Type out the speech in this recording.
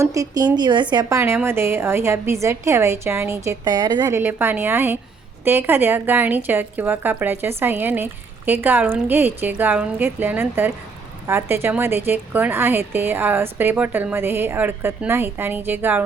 2 ते 3 दिवस या पाण्यामध्ये ह्या भिजत ठेवायच्या आणि जे तयार झालेले पाणी आहे ते एखाद्या गाळणीच्या किंवा कापडाच्या साहाय्याने हे गाळून घ्यायचे. गाळून घेतल्यानंतर त्याच्यामध्ये जे कण आहे ते स्प्रे बॉटलमध्ये हे अडकत नाहीत आणि जे गाळून.